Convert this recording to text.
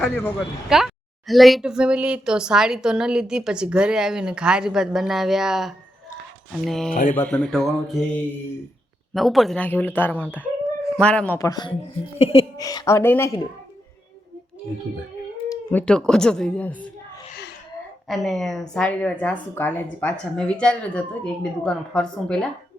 કા? Hello YouTube family, તો સાડી તો ન લીધી, પછી ઘરે આવીને ખારી ભાત બનાવ્યા અને ખારી ભાતનો મીઠો ઘણો છે. મેં ઉપરથી નાખ્યું ઓલું તારા માનતા મારામાં પણ હવે દહીં નાખી દો. મીઠો ઓછો થઈ જશે. અને સાડી લેવા જાશું કાલે હજી પાછા. મેં વિચારેલું જ હતું કે એક બે દુકાનો ફરશું પહેલાં.